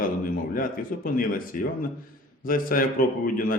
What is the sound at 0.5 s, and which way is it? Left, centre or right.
A man's voice, left.